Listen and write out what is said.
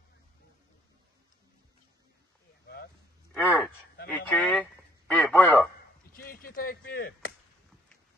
3, 2, 1, buyurun. 2 2 tek 1.